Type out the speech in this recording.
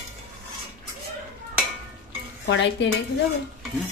কড়াইতে রেখে দেবো।